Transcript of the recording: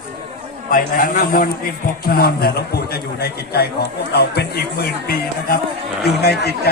ไปแล้ว ขันน้ำมนต์ สิ้นภพชาติแต่หลวงปู่จะอยู่ในจิตใจของพวกเราเป็นอีกหมื่นปีนะครับ อยู่ในจิตใจ